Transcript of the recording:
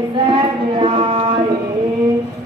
Sẹ́mi.